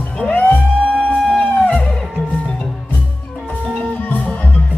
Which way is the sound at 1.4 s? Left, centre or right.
Left.